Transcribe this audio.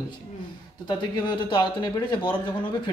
তো তাতে কি হবে, ওটা তো আয়তনে বেড়েছে, বরফ যখন হবে।